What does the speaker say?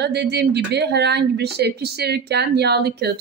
Dediğim gibi herhangi bir şey pişirirken yağlı kağıt